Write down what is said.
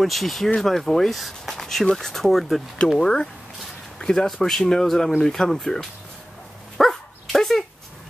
When she hears my voice, she looks toward the door because that's where she knows that I'm going to be coming through. Lacey!